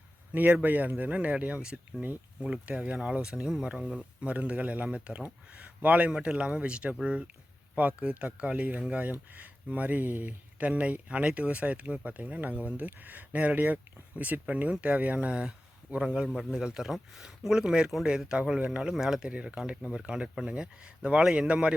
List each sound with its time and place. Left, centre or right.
0.3 s speech: right
18.9 s speech: centre
19.3 s speech: right